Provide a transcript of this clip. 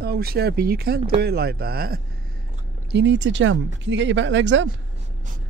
Oh, Sherpy, you can't do it like that. You need to jump. Can you get your back legs up?